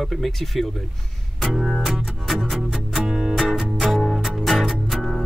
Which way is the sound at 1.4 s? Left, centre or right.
Centre.